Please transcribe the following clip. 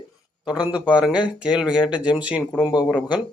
தொடர்ந்து பாருங்கள். கேள்வி கேட்ட ஜெம்சியின் குடும்ப உறவுகள்.